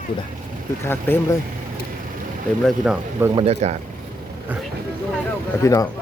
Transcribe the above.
ดูนะ คึกคักเต็มเลย เต็มเลยพี่น้อง เบิ่งบรรยากาศ อ่ะ พี่น้อง